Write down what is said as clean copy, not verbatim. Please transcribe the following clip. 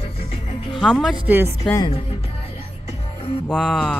How much they spend? Wow.